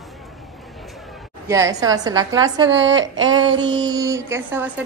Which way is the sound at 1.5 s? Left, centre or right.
Centre.